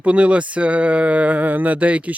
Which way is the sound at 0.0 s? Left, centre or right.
Right.